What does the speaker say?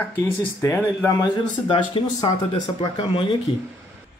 Case externa, ele dá mais velocidade que no SATA dessa placa-mãe aqui.